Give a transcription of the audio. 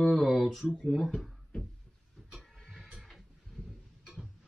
120 kroner.